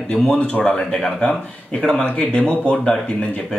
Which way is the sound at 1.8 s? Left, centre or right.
Centre.